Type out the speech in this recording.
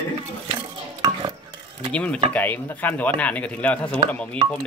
จริงๆมันบ่ใจ้ไก๋ มันข้ามจังหวัดน่านนี่ก็ถึงแล้ว ถ้าสมมติว่าบ่มีพรมแ